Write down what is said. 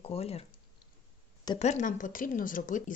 Колір. Тепер нам потрібно зробити.